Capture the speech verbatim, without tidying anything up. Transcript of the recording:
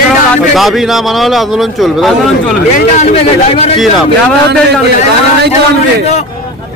দাবি না মানা হলে আন্দোলন চলবে, আন্দোলন চলবে। কি নাম?